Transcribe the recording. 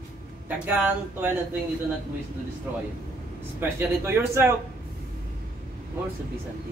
The gun to anything you do not wish to destroy, especially to yourself or sa bisan.